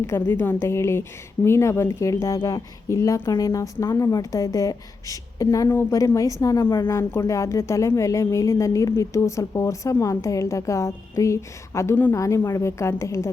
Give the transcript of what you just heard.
ಕರೆದಿದ್ದು ಅಂತ ಹೇಳಿ ಮೀನಾ ಬಂದು ಕೇಳಿದಾಗ, ಇಲ್ಲ ಕಣೆ, ನಾವು ಸ್ನಾನ ಮಾಡ್ತಾಯಿದ್ದೆ, ನಾನು ಬರೀ ಮೈ ಸ್ನಾನ ಮಾಡೋಣ ಅಂದ್ಕೊಂಡೆ, ಆದರೆ ತಲೆ ಮೇಲೆ ಮೇಲಿಂದ ನೀರು ಬಿತ್ತು, ಸ್ವಲ್ಪ ಒರೆಸಮ್ಮ ಅಂತ ಹೇಳಿದಾಗ, ರೀ ಅದನ್ನು ನಾನೇ ಮಾಡಬೇಕಾ ಅಂತ ಹೇಳಿದಾಗ.